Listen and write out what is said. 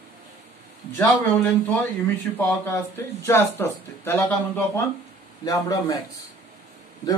ज्या वेवलेंथवर emissive power काय असते? जास्त असते, त्याला काय म्हणतो आपण? Lambda max.